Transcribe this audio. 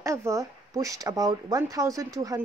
However, pushed about 1,200